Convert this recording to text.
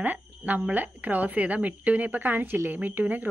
നമ്മൾ ക്രോസ് ചെയ്ത മിട്ടുവിനെ ഇപ്പോൾ കാണിച്ചില്ലേ, മിട്ടുവിനെ.